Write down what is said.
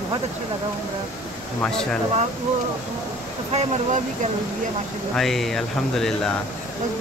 बहुत अच्छा लगा उमरा। माशाअल्लाह। वो सफ़ा मरवा भी कर लिया माशाअल्लाह। हाय अल्हम्दुलिल्लाह। बस।